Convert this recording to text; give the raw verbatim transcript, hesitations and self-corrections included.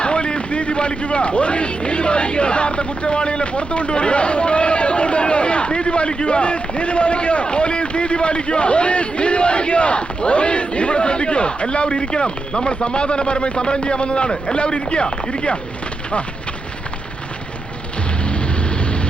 Police നീതി പാലിക്കുക. യഥാർത്ഥ കുറ്റവാളികളെ പുറത്തു കൊണ്ടുവരിക. പോലീസ് നീതി പാലിക്കുക. പോലീസ് നീതി പാലിക്കുക. ഇവിടെ ശ്രദ്ധിക്കൂ, എല്ലാവരും ഇരിക്കണം. നമ്മൾ സമാധാനപരമായി സമരം ചെയ്യാൻ വന്നതാണ്. എല്ലാവരും ഇരിക്കുക, ഇരിക്കുക. ആ.